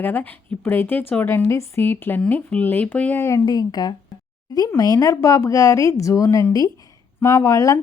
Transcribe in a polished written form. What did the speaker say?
కదా. ఇప్పుడైతే చూడండి సీట్లన్నీ ఫుల్ అయిపోయాయండి. ఇంకా ఇది మైనర్ బాబు గారి జోన్ అండి. మా వాళ్ళంతా.